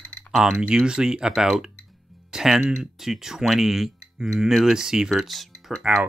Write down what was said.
Usually about 10 to 20 millisieverts per hour.